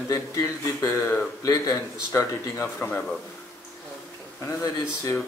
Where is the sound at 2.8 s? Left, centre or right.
Left.